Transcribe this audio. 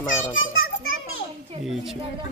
ఈచు.